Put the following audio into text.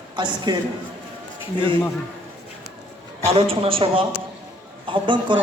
আজকের এই আলোচনা সভা আহ্বান করা।